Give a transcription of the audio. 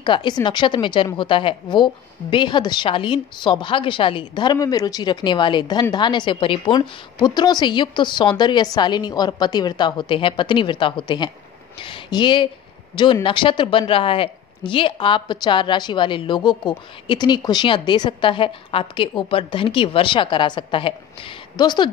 का इस नक्षत्र में जन्म होता है वो बेहद शालीन, सौभाग्यशाली, धर्म में रुचि रखने वाले, धन धान्य से परिपूर्ण, पुत्रों से युक्त, सौंदर्यशालिनी और पतिव्रता होते हैं, पत्नीव्रता होते हैं। ये जो नक्षत्र बन रहा है ये आप चार राशि वाले लोगों को इतनी खुशियां दे सकता है, आपके ऊपर धन की वर्षा करा सकता है। दोस्तों,